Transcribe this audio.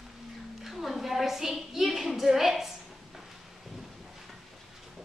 Come on, Verity, you can do it.